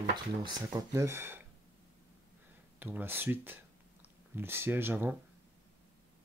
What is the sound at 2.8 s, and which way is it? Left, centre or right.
Speech, centre.